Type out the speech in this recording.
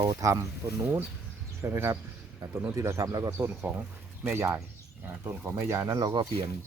ทำต้นนู้นใช่ไหมครับต้นนู้นที่เราทำแล้วก็ต้นของแม่ยายต้นของแม่ยายนั้นเราก็เปลี่ยน